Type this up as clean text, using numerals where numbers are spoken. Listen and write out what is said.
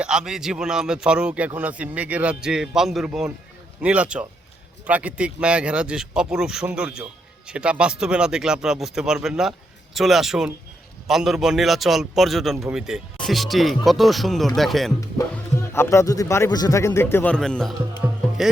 আমি জীবন আহমেদ ফারুক এখন আছি মেঘের রাজ্যে বান্দরবন নীলাচল। প্রাকৃতিক মায়া ঘেরা যে অপরূপ সৌন্দর্য, সেটা বাস্তবে না দেখলে আপনারা বুঝতে পারবেন না। চলে আসুন বান্দরবন নীলাচল পর্যটন ভূমিতে। সৃষ্টি কত সুন্দর দেখেন, আপনারা যদি বাড়ি বসে থাকেন দেখতে পারবেন না। এই।